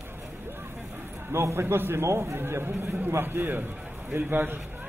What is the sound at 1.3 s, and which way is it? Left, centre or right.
Speech, right.